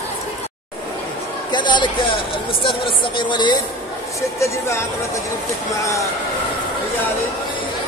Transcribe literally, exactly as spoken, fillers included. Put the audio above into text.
كذلك المستثمر الصغير وليد، شو التجربة؟ أعطنا تجربتك مع ريالي.